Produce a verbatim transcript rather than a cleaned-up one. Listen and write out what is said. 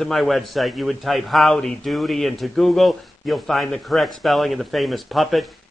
My website. You would type Howdy Doody into Google. You'll find the correct spelling of the famous puppet.